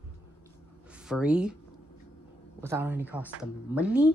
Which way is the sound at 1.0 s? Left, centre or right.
Centre.